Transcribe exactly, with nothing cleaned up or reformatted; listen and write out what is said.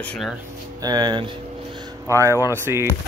And I want to see.